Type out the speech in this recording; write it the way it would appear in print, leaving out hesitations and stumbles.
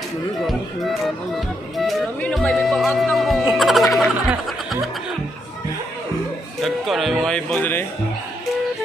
Lami na kay may pang-agtang ko. Dagko na yung mga ibaw diri.